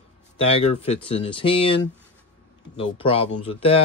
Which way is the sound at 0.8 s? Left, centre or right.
Centre.